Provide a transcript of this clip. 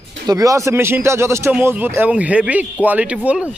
তো ভিউয়ার্স, মেশিনটা যথেষ্ট মজবুত এবং হেভি কোয়ালিটিফুল।